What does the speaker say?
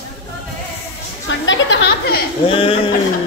ठंडा की तो हाथ है।